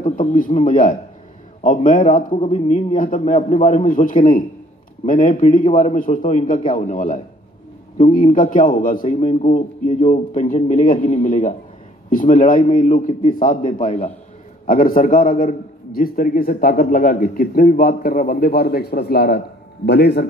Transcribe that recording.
तो तब इसमें मजा है। और मैं रात को कभी नींद नहीं आता, मैं अपने बारे में सोच के नहीं, मैं नए पीढ़ी के बारे में सोचता हूँ इनका क्या होने वाला है, क्योंकि इनका क्या होगा सही में, इनको ये जो पेंशन मिलेगा कि नहीं मिलेगा, इसमें लड़ाई में इन लोग कितनी साथ दे पाएगा। अगर सरकार अगर जिस तरीके से ताकत लगा के कितने भी बात कर रहा, वंदे भारत एक्सप्रेस ला रहा है, भले सरकार।